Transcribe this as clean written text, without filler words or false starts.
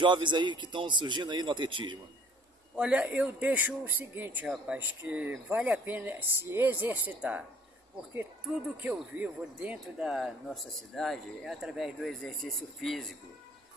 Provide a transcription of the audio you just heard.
Jovens aí que estão surgindo aí no atletismo. Olha, eu deixo o seguinte, rapaz, que vale a pena se exercitar, porque tudo que eu vivo dentro da nossa cidade é através do exercício físico.